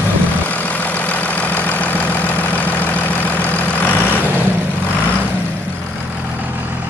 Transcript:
(no speech)